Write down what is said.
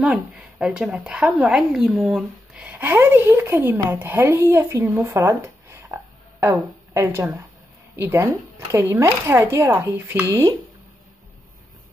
الجمع تاعها معلمون. هذه الكلمات هل هي في المفرد أو الجمع؟ إذن الكلمات هذه راهي في.